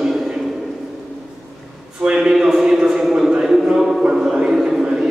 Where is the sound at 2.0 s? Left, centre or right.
Centre.